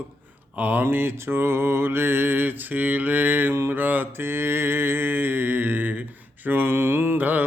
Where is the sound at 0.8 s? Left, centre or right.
Right.